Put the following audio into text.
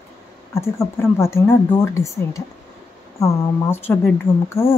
அதுக்கப்புறம் பார்த்திங்கன்னா door design, master பெட்ரூமுக்கு.